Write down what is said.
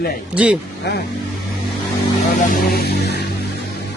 জি। হ্যাঁ, তাহলে আমি।